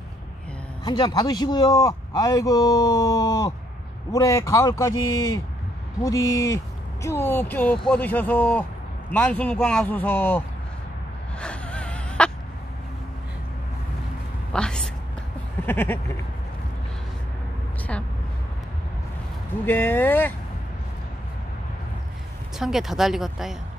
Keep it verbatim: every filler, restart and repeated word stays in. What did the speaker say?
한 잔 받으시고요. 아이고, 올해 가을까지 부디 쭉쭉 뻗으셔서 만수무강하소서. 마스크. 참. 두 개. 천 개 더 달리겠다, 야.